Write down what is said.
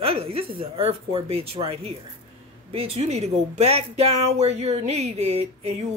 I be like, this is an Earthcore bitch right here. Bitch, you need to go back down where you're needed and you